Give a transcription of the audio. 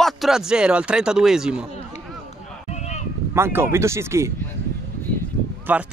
4-0 al 32esimo. Manco, Vituszyński.